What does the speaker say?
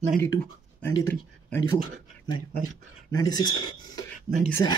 92, 93, 94, 95, 96, 97.